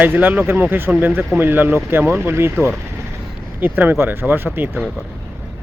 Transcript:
জেলার লোকের মুখে শুনবেন যে কুমিল্লার লোক কেমন, বলবি ইতর, ইত্রামি করে, সবার সাথে ইত্রামি করে।